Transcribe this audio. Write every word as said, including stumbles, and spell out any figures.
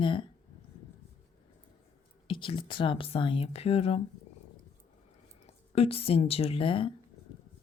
Yine ikili trabzan yapıyorum. üç zincirle.